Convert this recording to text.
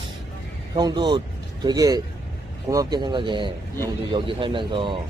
형도 되게 고맙게 생각해. 형도 여기 살면서.